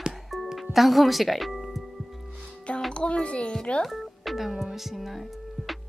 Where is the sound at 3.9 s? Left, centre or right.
Centre.